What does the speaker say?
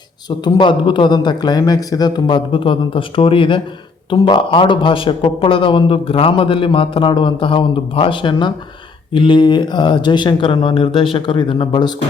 So ತುಂಬ ಅದ್ಭುತವಾದಂಥ climax ಇದೆ, ತುಂಬ ಅದ್ಭುತವಾದಂಥ ಸ್ಟೋರಿ ಇದೆ. ತುಂಬ ಆಡು ಭಾಷೆ, ಕೊಪ್ಪಳದ ಒಂದು ಗ್ರಾಮದಲ್ಲಿ ಮಾತನಾಡುವಂತಹ ಒಂದು ಭಾಷೆಯನ್ನು ಇಲ್ಲಿ ಜಯಶಂಕರ್ ಅನ್ನೋ ನಿರ್ದೇಶಕರು ಇದನ್ನು ಬಳಸ್ಕೊಂಡು.